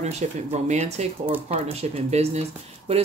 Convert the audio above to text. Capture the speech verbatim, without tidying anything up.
Partnership in romantic or partnership in business, but it's